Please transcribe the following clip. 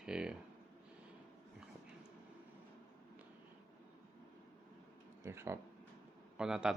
เค นะครับ ก็หน้าตา